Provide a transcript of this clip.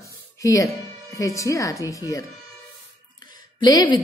Here, HERE, here. Play with.